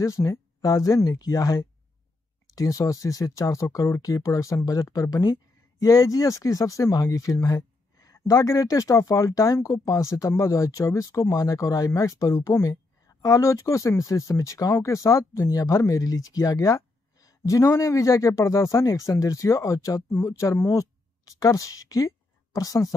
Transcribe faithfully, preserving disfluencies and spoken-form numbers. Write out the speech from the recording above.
ने राजेन ने किया है। तीन सौ अस्सी से चार सौ करोड़ के प्रोडक्शन बजट पर बनी यह ए जी एस की सबसे महंगी फिल्म है। The greatest of all time को पाँच सितंबर दो हज़ार चौबीस को मानक और आईमैक्स प्रारूपों में आलोचकों से मिश्रित समीक्षाओं के साथ दुनिया भर में रिलीज किया गया, जिन्होंने विजय के प्रदर्शन, एक्शन दृश्यों और चरमोत्कर्ष की प्रशंसा।